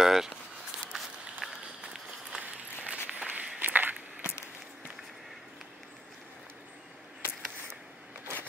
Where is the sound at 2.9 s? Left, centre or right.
Right.